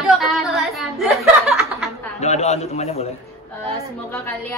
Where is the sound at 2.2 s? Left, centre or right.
Centre.